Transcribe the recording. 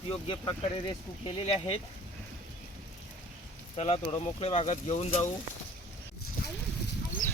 योग्य प्रकारे रेस्क्यू केलेले आहेत. चला, थोडं मोकळ्या भागात घेऊन जाऊ.